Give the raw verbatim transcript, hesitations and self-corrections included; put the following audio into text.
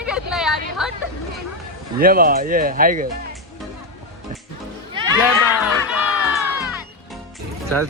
घेतलं यार, हट. ये बाबा ये, हाय ग. चल.